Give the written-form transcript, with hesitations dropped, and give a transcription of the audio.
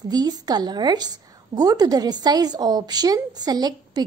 These colors. Go to the resize option, select